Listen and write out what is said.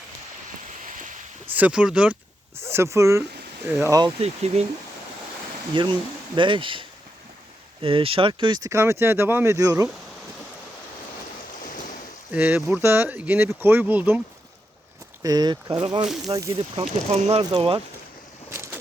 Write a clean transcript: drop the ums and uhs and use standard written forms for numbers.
04 06 2025 Şarköy istikametine devam ediyorum. Burada yine bir koy buldum. Karavanla gelip kamp yapanlar da var.